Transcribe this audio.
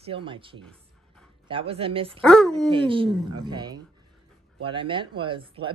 Steal my cheese. That was a miscommunication, okay? What I meant was, let